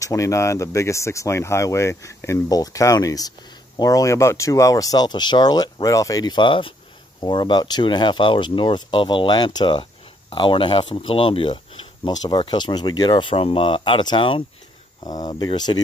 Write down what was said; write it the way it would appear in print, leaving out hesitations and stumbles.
29, the biggest six-lane highway in both counties. We're only about 2 hours south of Charlotte, right off 85. We're about 2.5 hours north of Atlanta, hour and a half from Columbia. Most of our customers we get are from out of town, bigger cities.